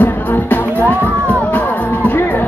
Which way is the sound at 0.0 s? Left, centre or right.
Left.